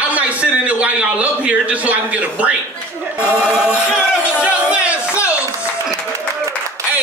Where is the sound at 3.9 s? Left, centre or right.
Centre.